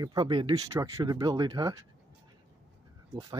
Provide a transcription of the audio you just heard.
Probably a new structure they're building, huh? We'll find.